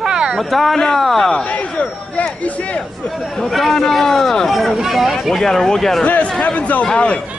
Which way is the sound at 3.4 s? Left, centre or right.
Centre.